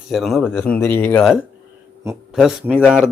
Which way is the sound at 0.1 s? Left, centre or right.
Centre.